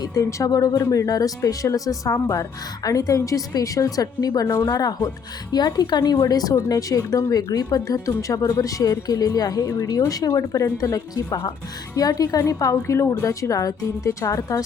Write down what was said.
त्यांच्याबरोबर मिळणारं स्पेशल असं सांबार आणि त्यांची स्पेशल चटणी बनवणार आहोत. या ठिकाणी वडे सोडण्याची एकदम वेगळी पद्धत तुमच्याबरोबर शेअर केलेली आहे. व्हिडिओ शेवटपर्यंत नक्की पहा. या ठिकाणी पाव किलो उडदाची डाळ 3 ते 4 तास.